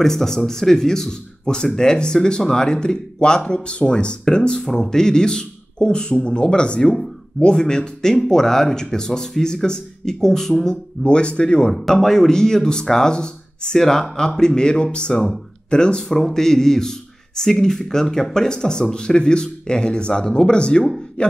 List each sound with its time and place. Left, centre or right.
0.0 s speech: centre
4.2 s speech: centre
11.8 s speech: centre